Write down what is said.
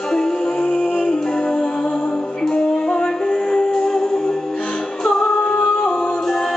Queen of morning, all.